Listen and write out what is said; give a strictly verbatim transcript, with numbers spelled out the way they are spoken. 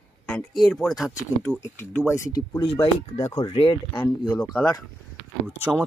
And এরপরে থাকছে কিন্তু একটি Dubai city police bike. দেখো, red and yellow colour, খুব চমৎকার।